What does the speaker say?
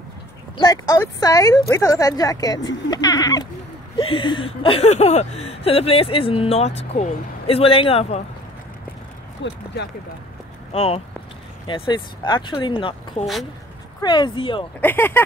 Like outside without a jacket. So the place is not cold. Is what I got for? Put the jacket back. Oh, yeah, so it's actually not cold. Crazy, yo.